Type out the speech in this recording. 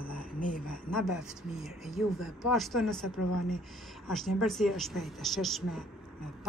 Neve na bëft mirë e juve po ashtu nëse provoni, është një ëmbëlsirë e shpejtë e shijshme me.